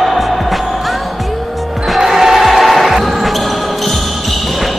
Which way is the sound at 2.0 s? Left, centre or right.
Centre.